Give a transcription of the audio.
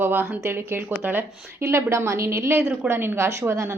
ಅಂತೇಳಿ ಕೇಳ್ಕೊತಾಳೆ. ಇಲ್ಲ ಬಿಡಮ್ಮ, ನೀನು ಎಲ್ಲೇ ಇದ್ರೂ ಕೂಡ ನಿನ್ಗೆ ಆಶೀರ್ವಾದ.